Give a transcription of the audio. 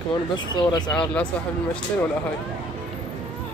أنا بس أصور أسعار، لا صاحب المشتل ولا هاي.